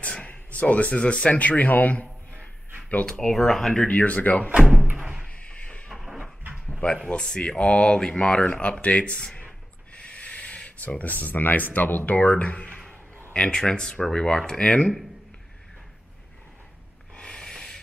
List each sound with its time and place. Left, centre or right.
0.0 s speech: left
3.1 s speech: centre
3.8 s speech: left
5.3 s slam: left
5.9 s a sound: centre
7.1 s speech: centre
9.9 s a sound: left
11.7 s speech: left; by 15.0 s centre
17.1 s a sound: centre